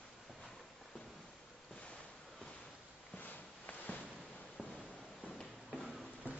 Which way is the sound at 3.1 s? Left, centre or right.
Left.